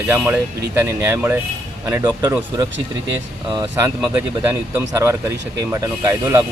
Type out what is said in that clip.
સજા મળે, પીડિતાને ન્યાય મળે અને ડૉક્ટરો સુરક્ષિત રીતે શાંત મગજે બધાની ઉત્તમ સારવાર કરી શકે એ માટેનો કાયદો લાગુ.